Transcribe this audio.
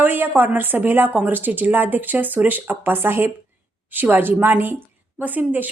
यावेळी या कॉर्नर सभेला काँग्रेसचे जिल्हाध्यक्ष सुरेश अप्पासाहेब, शिवाजी माने, वसीम.